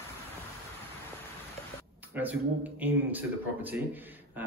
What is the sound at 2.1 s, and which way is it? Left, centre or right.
Speech, centre.